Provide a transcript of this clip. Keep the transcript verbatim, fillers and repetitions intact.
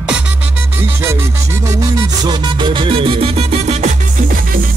D J Chino Wilson, bebé.